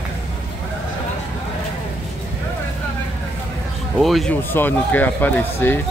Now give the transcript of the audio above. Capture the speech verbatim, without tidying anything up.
Hoje o sol não quer aparecer.